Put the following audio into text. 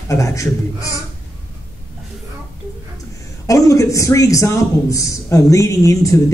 of attributes. I want to look at three examples leading into the